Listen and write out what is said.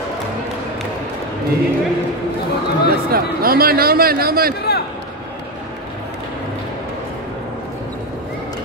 Norman, Norman, Norman.